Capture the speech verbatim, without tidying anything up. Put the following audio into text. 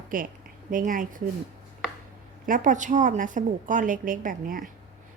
แกะได้ง่ายขึ้น แล้วปอชอบนะสบู่ก้อนเล็กๆแบบเนี้ย